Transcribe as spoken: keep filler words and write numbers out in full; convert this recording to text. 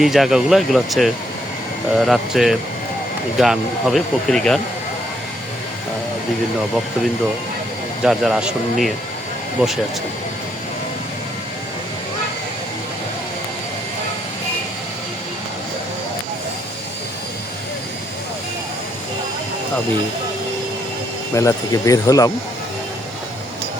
এই জায়গাগুলো এগুলো হচ্ছে রাত্রে গান হবে, ফকিরি গান। বিভিন্ন ভক্তবৃন্দ যার যার আসন নিয়ে বসে আছেন। আমি মেলা থেকে বের হলাম।